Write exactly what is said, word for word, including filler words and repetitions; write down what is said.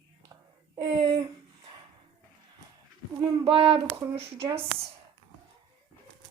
Ee, bugün bayağı bir konuşacağız.